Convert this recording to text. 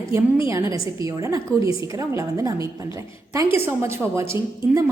எம்மியான ரெசிபியோட நான் கூடிய சீக்கிரம் உங்களை வந்து நான் மீட் பண்ணுறேன். Thank you so much for வாட்சிங். இந்த.